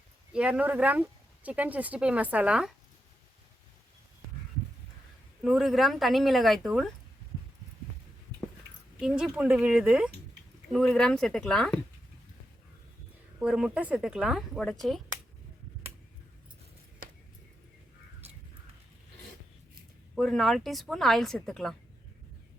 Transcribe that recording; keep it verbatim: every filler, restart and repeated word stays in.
இரநூறு gram chicken sixty five masala, நூறு gram தனி மிளகாய் தூள், இஞ்சி பூண்டு விழுது நூறு கிராம் சேர்த்துக்கலாம். ஒரு முட்டை சேர்த்துக்கலாம் உடச்சி. ஒரு நாலு டீஸ்பூன் ஆயில் சேர்த்துக்கலாம்.